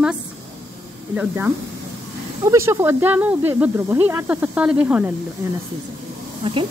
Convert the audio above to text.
اللي قدام وبيشوفوا قدامه وبيضربوا. هي أعطت الطالبة هون ال anesthesia، okay.